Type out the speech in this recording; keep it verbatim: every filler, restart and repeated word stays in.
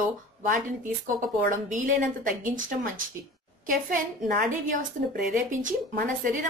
వాటిని తీసుకోకపోవడం, వీలైనంత తగ్గించడం మంచిది. కెఫెన్ నాడీ వ్యవస్థను ప్రేరేపించి మన శరీరం.